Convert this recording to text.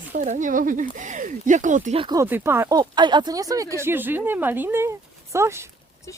Stara, nie mam. Jagody, jagody, pa. O, a to nie są jakieś jeżyny, maliny? Coś? Coś.